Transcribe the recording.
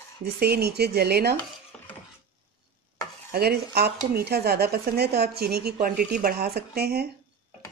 जिससे ये नीचे जले ना। अगर आपको मीठा ज़्यादा पसंद है तो आप चीनी की क्वांटिटी बढ़ा सकते हैं।